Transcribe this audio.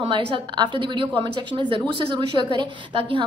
हमारे साथ after the video comment section में ज़रूर से ज़रूर शेयर करें, ताकि हम।